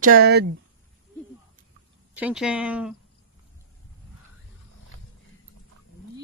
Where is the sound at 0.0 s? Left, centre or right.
Right.